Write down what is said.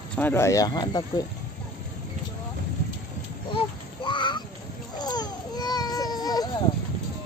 Ado ayah, takuik.